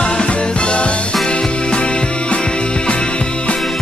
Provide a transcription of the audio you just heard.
Desde aquí.